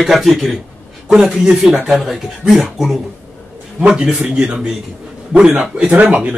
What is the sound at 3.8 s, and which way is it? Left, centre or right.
A man's voice, centre.